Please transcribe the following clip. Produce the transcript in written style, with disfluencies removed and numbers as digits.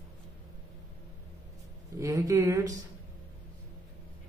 ये है कि एड्स।